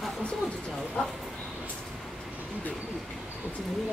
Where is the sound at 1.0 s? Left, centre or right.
Left.